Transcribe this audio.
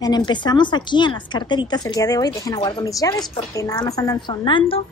Empezamos aquí en las carteritas el día de hoy. Dejen aguardo mis llaves porque nada más andan sonando.